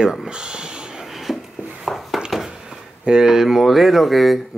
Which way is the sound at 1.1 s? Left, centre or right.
Centre.